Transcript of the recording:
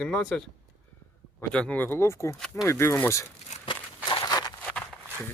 17. Одягнули головку, ну і дивимось.